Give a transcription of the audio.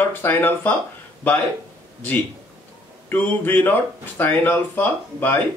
Sine alpha by g, 2 V naught sine alpha by